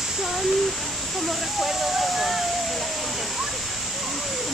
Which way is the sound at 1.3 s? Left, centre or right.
Centre.